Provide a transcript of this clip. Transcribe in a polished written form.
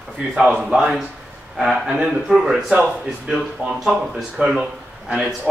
A few thousand lines. And then the prover itself is built on top of this kernel, and it's